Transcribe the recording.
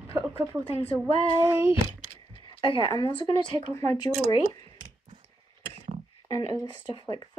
Put a couple things away. Okay, I'm also going to take off my jewellery and other stuff like